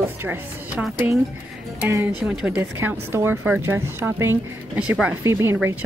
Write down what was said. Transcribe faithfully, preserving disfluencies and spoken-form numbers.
Dress shopping, and she went to a discount store for dress shopping, and she brought Phoebe and Rachel.